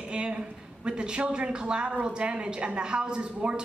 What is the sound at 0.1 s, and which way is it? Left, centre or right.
Speech, right.